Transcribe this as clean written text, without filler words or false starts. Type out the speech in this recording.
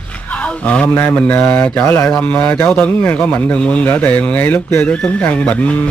Hôm nay mình trở lại thăm cháu Tuấn, có Mạnh Thường Quân gửi tiền ngay lúc cháu Tuấn đang bệnh.